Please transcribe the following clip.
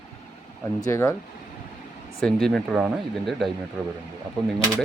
5.25 സെൻറ്റിമീറ്ററാണ് ഇതിന്റെ ഡയമീറ്റർ വരുന്നത്. അപ്പോൾ നിങ്ങളുടെ